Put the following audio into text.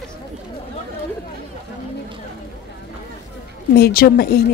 Medyo mainit.